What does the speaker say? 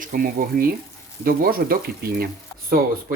Вогні довожу до кипіння. Соус.